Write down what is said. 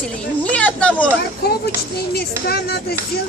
Ни одного. Парковочные места надо сделать.